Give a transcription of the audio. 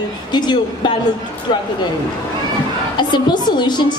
Gives you a bad mood throughout the day. A simple solution to